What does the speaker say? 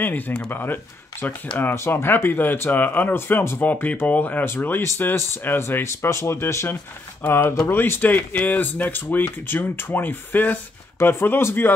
Anything about it. So I'm happy that Unearthed Films, of all people, has released this as a special edition. The release date is next week, June 25th. But for those of you